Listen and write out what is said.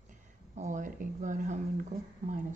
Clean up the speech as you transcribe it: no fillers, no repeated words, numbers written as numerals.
और एक बार हम इनको माइनस।